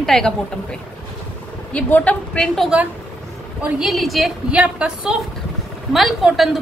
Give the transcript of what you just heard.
आएगा बॉटम पे, ये बॉटम प्रिंट होगा। और ये लीजिए, ये आपका सॉफ्ट मल कॉटन।